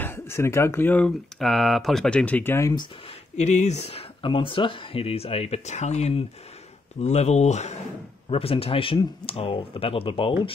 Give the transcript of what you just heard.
Sinigaglio, published by GMT Games. It is a monster. It is a battalion level representation of the Battle of the Bulge.